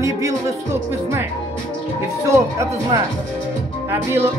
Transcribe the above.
Они были Восток, вы знаете. И все это знают. А было.